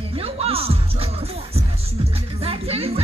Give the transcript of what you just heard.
New wall. Back to the